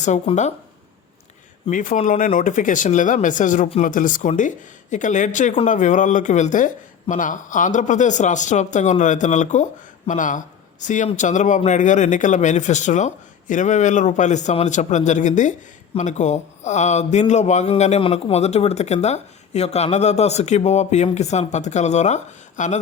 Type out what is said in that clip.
అవ్వకుండా మీ ఫోన్లోనే నోటిఫికేషన్ లేదా మెసేజ్ రూపంలో తెలుసుకోండి. ఇక లేట్ చేయకుండా వివరాల్లోకి వెళ్తే, మన ఆంధ్రప్రదేశ్ రాష్ట్ర వ్యాప్తంగా ఉన్న రైతన్నలకు మన సీఎం చంద్రబాబు నాయుడు గారు ఎన్నికల మేనిఫెస్టోలో 20,000 రూపాయలు ఇస్తామని చెప్పడం జరిగింది. మనకు దీనిలో భాగంగానే మనకు మొదటి విడత కింద ఈ యొక్క అన్నదాత సుఖీభవ, పిఎం కిసాన్ పథకాల ద్వారా అన్న